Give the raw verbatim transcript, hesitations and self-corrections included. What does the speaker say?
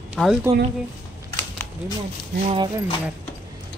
હાલતું નથી રિમોટ, હું આવે ને યાર.